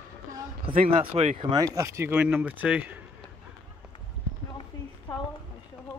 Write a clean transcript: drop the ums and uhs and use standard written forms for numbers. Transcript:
I think that's where you come out after you go in number 2. Northeast Tower, I sure hope.